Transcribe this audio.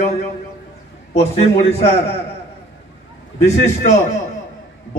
ପଶ୍ଚିମ ଓଡ଼ିଶାର ବିଶିଷ୍ଟ।